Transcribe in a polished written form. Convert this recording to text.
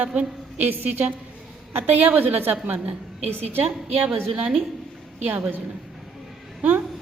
आपण एसीच्या आता या बाजूला चाप मारणार, एसीच्या या बाजूला आणि या बाजूला. हां.